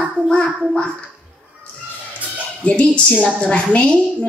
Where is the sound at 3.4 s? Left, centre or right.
Left.